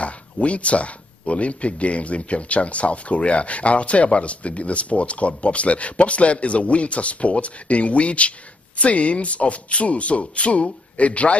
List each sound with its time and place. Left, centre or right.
0.0 s speech: left